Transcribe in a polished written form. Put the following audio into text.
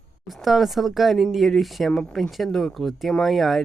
സംസ്ഥാന സർക്കാരിന്റെ ഒരു ക്ഷേമ പെൻഷൻ തുക കൃത്യമായി.